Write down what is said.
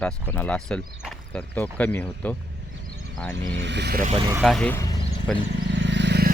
त्रास कोणाला असेल तर तो कमी होतो. आणि दुसरं पण एक आहे पण.